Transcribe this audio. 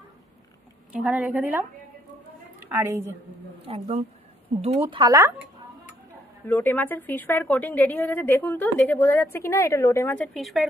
এখানে রেখে দিলাম। আর এই যে একদম দু থালা লোটে মাছের ফিশ ফ্রাইয়ের কোটিং রেডি হয়ে গেছে। দেখুন তো, দেখে বোঝা যাচ্ছে কিনা এটা লোটে মাছের ফিশ ফ্রাইয়ের।